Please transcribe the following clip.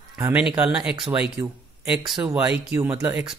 हमें निकालना x y cube, x y cube मतलब एक्स।